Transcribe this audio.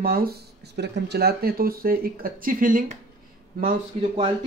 Mouse इस पर हम चलाते हैं तो उससे एक अच्छी फीलिंग, माउस की जो क्वालिटी।